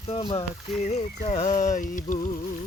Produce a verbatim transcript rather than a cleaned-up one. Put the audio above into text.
তোমাকে চাইবো।